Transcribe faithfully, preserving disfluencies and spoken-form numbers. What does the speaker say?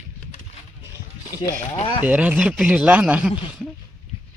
तेरा जर फिरला ना.